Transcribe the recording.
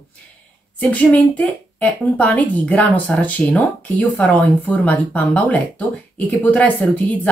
Semplicemente è un pane di grano saraceno che io farò in forma di pan bauletto e che potrà essere utilizzato.